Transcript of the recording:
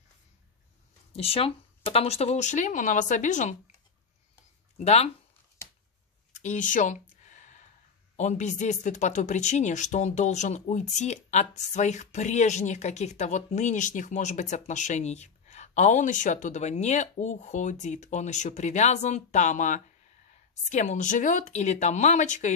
Еще? Потому что вы ушли, он на вас обижен? Да? И еще. Он бездействует по той причине, что он должен уйти от своих прежних каких-то вот нынешних, может быть, отношений. А он еще оттуда не уходит. Он еще привязан там, с кем он живет, или там мамочка,